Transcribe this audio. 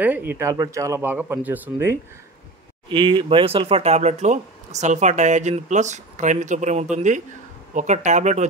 ఈ ట్యాబ్లెట్ చాలా బాగా పనిచేస్తుంది. ఈ బయోసల్ఫా ట్యాబ్లెట్లో సల్ఫా డయాజిన్ ప్లస్ ట్రైమిథోప్రిమ్ ఉంటుంది. ఒక ట్యాబ్లెట్.